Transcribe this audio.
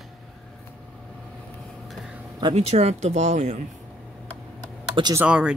Let me turn up the volume, which is already.